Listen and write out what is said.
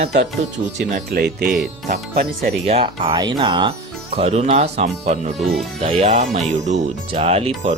తట్టు చూచినట్లయితే తప్పనిసరిగా ఆయన కరుణా సంపన్నుడు, దయామయుడు, జాలిపరుడు.